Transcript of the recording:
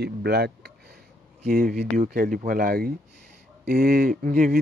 Black ke videyo Kelly pran lari. E m gen.